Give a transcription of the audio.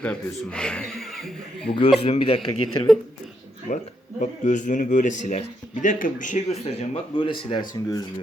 Yapıyorsun bana ya. Bu gözlüğünü bir dakika getir bir. Bak. Bak gözlüğünü böyle siler. Bir dakika, bir şey göstereceğim. Bak böyle silersin gözlüğü.